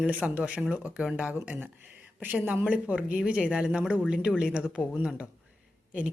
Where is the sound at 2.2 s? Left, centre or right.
Right.